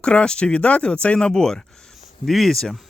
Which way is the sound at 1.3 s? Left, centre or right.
Centre.